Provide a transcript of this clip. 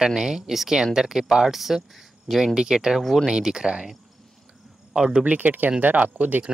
है, इसके अंदर के पार्ट्स जो इंडिकेटर है वो नहीं दिख रहा है और डुप्लीकेट के अंदर आपको देखने।